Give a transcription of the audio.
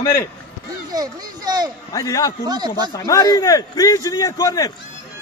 Mere! Bliže, bliže! Ajde, jako rukom bacaj. Marine, priđi, nije korner!